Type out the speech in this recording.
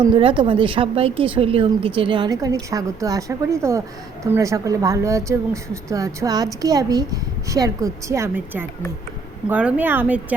বন্ধুরা, তোমাদের সবাইকে শৈলী হোম কিচেনে অনেক অনেক স্বাগত। আশা করি তো তোমরা সকলে ভালো আছো এবং সুস্থ আছো। আজকে আমি শেয়ার করছি আমের চাটনি। গরমে আমের।